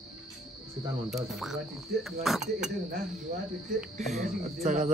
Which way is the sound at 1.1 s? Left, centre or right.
Centre.